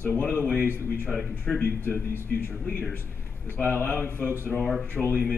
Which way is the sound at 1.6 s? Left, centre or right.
Left.